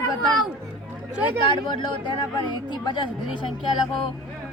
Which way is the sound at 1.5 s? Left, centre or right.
Left.